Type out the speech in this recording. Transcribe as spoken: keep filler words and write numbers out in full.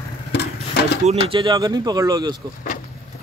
मशकूर, नीचे जाकर नहीं पकड़ लोगे उसको?